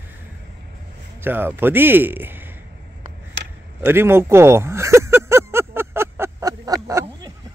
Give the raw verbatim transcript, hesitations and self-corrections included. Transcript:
자, 버디. 어림없고.